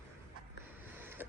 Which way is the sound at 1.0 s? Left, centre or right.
Centre.